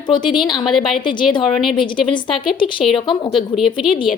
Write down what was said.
প্রতিদিন আমাদের বাড়িতে যে ধরনের ভেজিটেবলস থাকে ঠিক সেই রকম ওকে ঘুরিয়ে ফিরিয়ে দিয়ে।